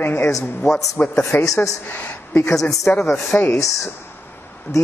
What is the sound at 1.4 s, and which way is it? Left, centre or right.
Speech, left.